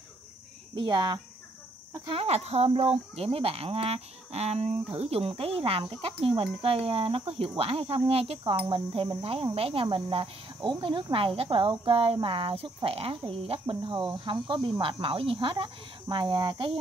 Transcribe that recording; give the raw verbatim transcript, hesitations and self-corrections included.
Bây giờ nó khá là thơm luôn. Vậy mấy bạn à, à, thử dùng cái làm cái cách như mình coi nó có hiệu quả hay không nghe. Chứ còn mình thì mình thấy thằng bé nhà mình à, uống cái nước này rất là ok, mà sức khỏe thì rất bình thường, không có bị mệt mỏi gì hết á. Mà cái.